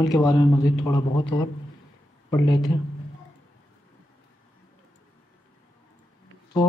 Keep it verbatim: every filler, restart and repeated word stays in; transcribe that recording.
के बारे में मज़ीद थोड़ा बहुत और पढ़ लेते हैं। तो।